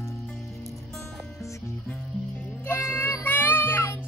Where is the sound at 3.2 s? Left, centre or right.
Left.